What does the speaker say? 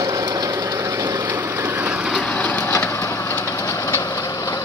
(no speech)